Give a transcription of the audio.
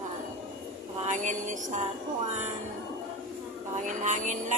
Hangin ni sa kuan. Hangin-hangin lang.